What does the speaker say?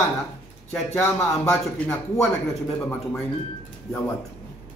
Cha chama ambacho kinakuwa na kinachobeba matumaini ya watu.